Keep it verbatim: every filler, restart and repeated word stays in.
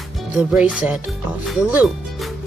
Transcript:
the bracelet off the loom.